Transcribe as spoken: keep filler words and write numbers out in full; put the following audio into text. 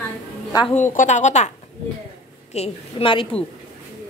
Tahu kotak-kotak. Iya. Oke, lima ribu.